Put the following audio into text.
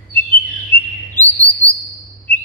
(no speech)